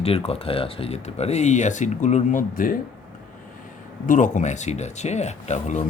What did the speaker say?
কথায় আসা যেতে পারে। এই অ্যাসিডগুলোর মধ্যে দুরকম অ্যাসিড আছে, একটা হলো